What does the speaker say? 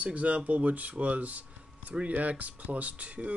This example, which was 3x plus 2.